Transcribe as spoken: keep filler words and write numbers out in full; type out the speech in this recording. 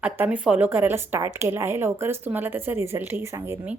आता मी फॉलो करायला स्टार्ट केलं आहे. लवकरच तुम्हाला त्याचा रिझल्टही सांगेन मी.